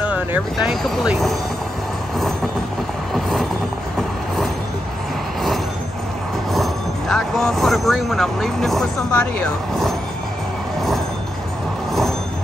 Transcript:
Done. Everything complete. Not going for the green one. I'm leaving it for somebody else.